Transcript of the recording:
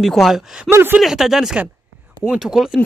Ku hayo mal fili xitaa jaaniskan uu intuu.